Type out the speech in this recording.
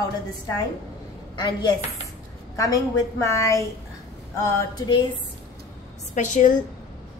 Powder this time. And yes, coming with my today's special.